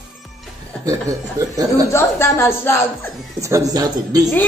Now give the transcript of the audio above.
You just stand and shout. Just shouting, beast.